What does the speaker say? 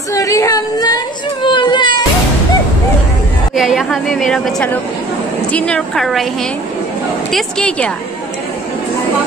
Sorry, हम lunch बोल रहे हैं। यहाँ में मेरा बच्चा लोग डिनर कर रहे हैं। टेस्ट किया क्या?